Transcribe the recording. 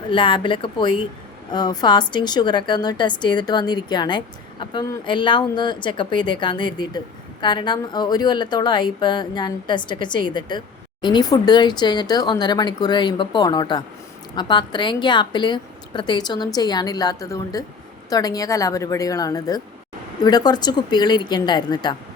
ലാബിലൊക്കെ പോയി ഫാസ്റ്റിംഗ് ഷുഗറൊക്കെ ഒന്ന് ടെസ്റ്റ് ചെയ്തിട്ട് വന്നിരിക്കുകയാണേ. അപ്പം എല്ലാം ഒന്ന് ചെക്കപ്പ് ചെയ്തേക്കാമെന്ന് കരുതിയിട്ട്, കാരണം ഒരു കൊല്ലത്തോളമായി ഇപ്പം ഞാൻ ടെസ്റ്റൊക്കെ ചെയ്തിട്ട്. ഇനി ഫുഡ് കഴിച്ച് കഴിഞ്ഞിട്ട് 1.5 മണിക്കൂർ കഴിയുമ്പോൾ പോകണം കേട്ടോ. അപ്പോൾ അത്രയും ഗ്യാപ്പിൽ പ്രത്യേകിച്ചൊന്നും ചെയ്യാനില്ലാത്തത് കൊണ്ട് തുടങ്ങിയ കലാപരിപാടികളാണിത്. ഇവിടെ കുറച്ച് കുപ്പികൾ ഇരിക്കണ്ടായിരുന്നു കേട്ടോ.